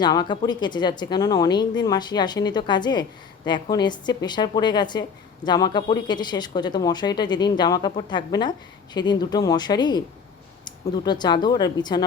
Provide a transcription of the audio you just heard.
জামা কাপড়ই কেচে যাচ্ছে, কেননা অনেক দিন মাসি আসেনি তো কাজে, তো এখন এসছে, প্রেশার পড়ে গেছে, জামা কাপড়ই কেচে শেষ করছে। তো মশারিটা যেদিন জামা কাপড় থাকবে না সেদিন দুটো মশারি, দুটো চাদর আর বিছানা।